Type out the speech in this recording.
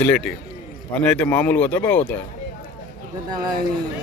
లేటి పని అయితే మామూలుగా పోతా, బాగోతా?